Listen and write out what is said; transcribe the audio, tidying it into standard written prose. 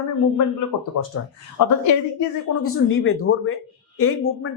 মুভমেন্টগুলো করতে কষ্ট হয়। অর্থাৎ এই দিক দিয়ে যে কোনো কিছু নিবে, ধরবে, এই মুভমেন্ট।